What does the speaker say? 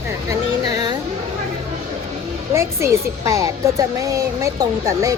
อ่ะอันนี้นะ เลข 48 ก็จะไม่ตรงกับเลข